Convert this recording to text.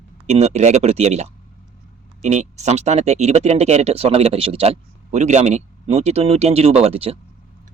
ഇന്ന് രേഖപ്പെടുത്തിയ വില. ഇനി സംസ്ഥാനത്തെ 22 ക്യാരറ്റ് സ്വർണ്ണവില പരിശോധിച്ചാൽ ഒരു ഗ്രാമിന് 195 രൂപ വർദ്ധിച്ച്.